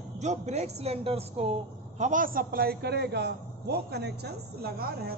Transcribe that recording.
जो break cylinders को हवा सप्लाई करेगा वो कनेक्शंस लगा रहता।